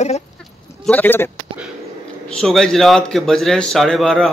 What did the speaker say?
So guys रात के बज रहे हैं 12:30।